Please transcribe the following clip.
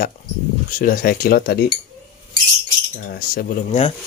Sudah saya kilo tadi. Nah, sebelumnya.